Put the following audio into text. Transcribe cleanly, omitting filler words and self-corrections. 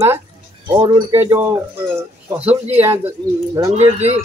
है और उनके जो ससुर जी हैं धर्मवीर जी।